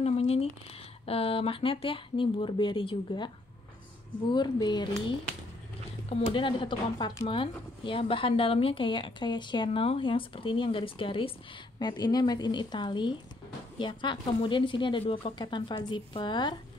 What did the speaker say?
Namanya nih magnet ya. Ini Burberry juga. Burberry. Kemudian ada satu kompartemen ya, bahan dalamnya kayak Chanel yang seperti ini, yang garis-garis. Made innya made in Italy ya Kak. Kemudian di sini ada dua pocket tanpa zipper.